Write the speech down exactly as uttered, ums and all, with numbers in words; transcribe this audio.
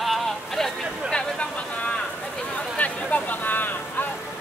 啊，你等下欲放饭啊？你等下是欲放饭啊？啊。